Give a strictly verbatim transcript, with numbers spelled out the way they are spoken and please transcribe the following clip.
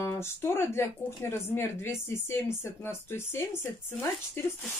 Штора для кухни размер двести семьдесят на сто семьдесят, цена четыреста.